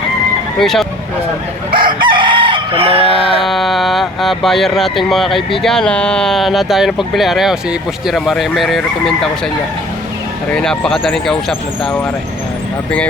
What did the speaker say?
Yung isang sa mga buyer nating mga kaibigan na nadayo ng pagbili, areho si Boss Jerome, are may re-recommend ako sa inyo. Are napakadaling kausap ng taong are. Yan. Sabi nga.